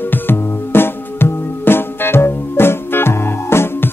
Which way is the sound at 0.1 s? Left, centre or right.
Left.